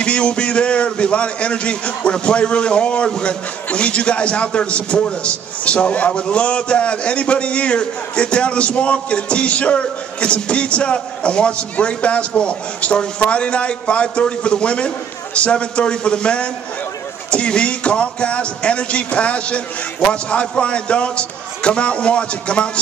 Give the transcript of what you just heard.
TV will be there. It'll be a lot of energy. We're going to play really hard. We need you guys out there to support us. So I would love to have anybody here get down to the swamp, get a T-shirt, get some pizza, and watch some great basketball. Starting Friday night, 5:30 for the women, 7:30 for the men. TV, Comcast, energy, passion. Watch high-flying dunks. Come out and watch it. Come out and